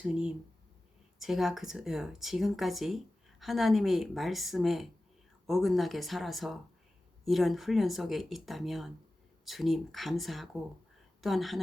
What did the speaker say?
주님, 제가 지금까지 하나님의 말씀에 어긋나게 살아서 이런 훈련 속에 있다면 주님 감사하고 또한.